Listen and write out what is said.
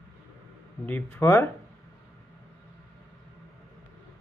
D for.